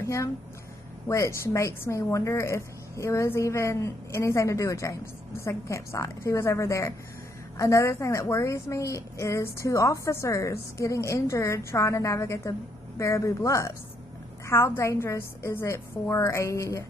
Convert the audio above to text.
Him, which makes me wonder if it was even anything to do with James, the second campsite, if he was ever there. Another thing that worries me is two officers getting injured trying to navigate the Baraboo Bluffs. How dangerous is it for a